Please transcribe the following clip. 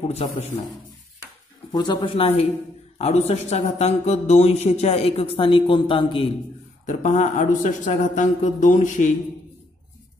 पुढचा प्रश्न आहे 68चा घातांक 200च्या एकक स्थानी कोणता अंक येईल? तर पहा, 68चा घातांक 200.